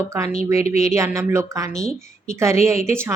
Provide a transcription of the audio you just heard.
కానీ వేడి వేడి అన్నంలో కానీ ఈ కర్రీ అయితే.